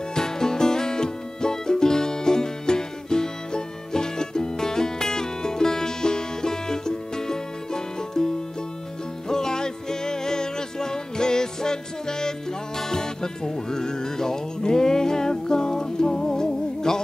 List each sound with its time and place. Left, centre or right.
0.1 s music: left
9.3 s music: left